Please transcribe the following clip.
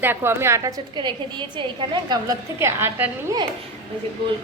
দেখো আমি আটা চটকে রেখে দিয়েছি এইখানে, গামলার থেকে আটা নিয়ে ওই যে গোল।